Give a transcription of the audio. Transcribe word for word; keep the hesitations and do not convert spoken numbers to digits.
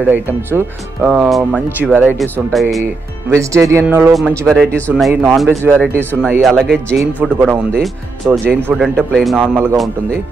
Items మంచి varieties ఉంటాయి. వెజిటేరియన్లో మంచి వెరైటీస్ ఉన్నాయి, non veg varieties ఉన్నాయి, అలాగే జైన్ ఫుడ్ కూడా ఉంది. సో జైన్ ఫుడ్ అంటే ప్లెయిన్ నార్మల్గా ఉంటుంది.